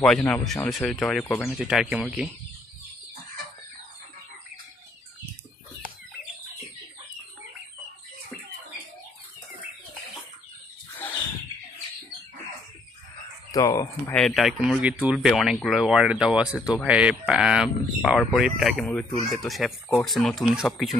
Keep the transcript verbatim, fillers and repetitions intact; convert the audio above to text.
প্রয়োজন অবশ্যই আমাদের সাথে যোগাযোগ করবেন। হচ্ছে টার্কি মুরগি। তো ভাইয়ের টার্কি মুরগি তুলবে, অনেকগুলো অর্ডার দেওয়া আছে। তো ভাই পাওয়ার পরে টার্কি মুরগি তুলবে। তো শেফ করছে নতুন সব কিছু।